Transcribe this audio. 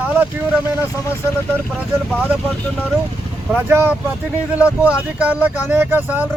చాలా తీవ్రమైన సమస్యలతో ప్రజలు బాధపడుతున్నారు. ప్రజా ప్రతినిధులకు, అధికారులకు అనేక సార్లు.